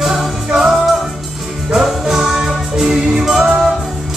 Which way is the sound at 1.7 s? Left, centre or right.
Centre.